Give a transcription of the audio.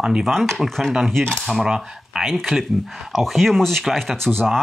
An die Wand und können dann hier die Kamera einklippen. Auch hier muss ich gleich dazu sagen,